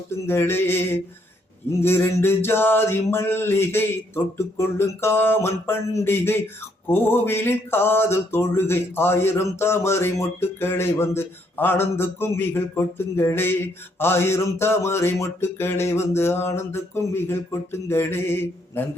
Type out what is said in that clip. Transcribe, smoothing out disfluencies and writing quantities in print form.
கொட்டுங்களே. இங்கு ரெண்டு ஜாதி மல்லிகை தொட்டுக்கொள்ளும் காமன் பண்டிகை, கோவிலில் காதல் தொழுகை, ஆயிரம் தாமரை மொட்டுக்களை வந்து ஆனந்த கும்மிகள் கொட்டுங்களே. ஆயிரம் தாமரை மொட்டுக்களை வந்து ஆனந்த கும்மிகள் கொட்டுங்களே. நன்றி.